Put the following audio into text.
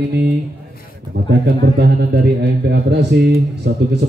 Ini mematahkan pertahanan dari AMP Abrasi. Satu kesempatan.